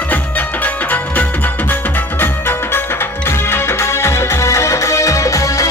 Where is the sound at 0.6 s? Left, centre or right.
Left.